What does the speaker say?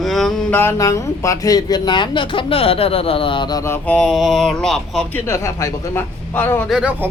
มืองดานังประเทศเวียดนามนะครับเนอะ ผ่อรอบขอบชิดเนอะ ถ้าใผบ่เคยมา เดี๋ยวผม